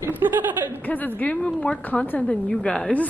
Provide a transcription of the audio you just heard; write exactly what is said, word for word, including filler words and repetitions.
Because it's giving me more content than you guys.